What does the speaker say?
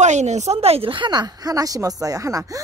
아이는 썬다이즈를 하나 심었어요. 하나.